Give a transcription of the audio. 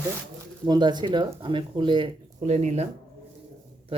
বোঁদা ছিল, আমি খুলে খুলে নিলাম। তো।